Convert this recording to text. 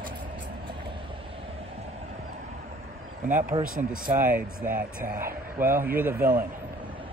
When that person decides that, well, you're the villain.